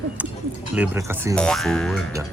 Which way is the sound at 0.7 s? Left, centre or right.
Centre.